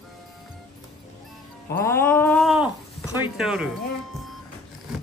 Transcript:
ああ、書いてある。ね。